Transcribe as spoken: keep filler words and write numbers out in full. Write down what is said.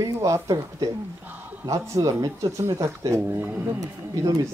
冬は暖かくて、夏はめっちゃ冷たくて、井戸水。